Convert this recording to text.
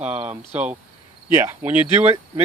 So yeah, when you do it, make